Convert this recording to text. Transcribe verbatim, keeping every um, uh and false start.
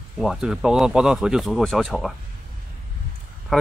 哇，这个包装包装盒就足够小巧了。它的。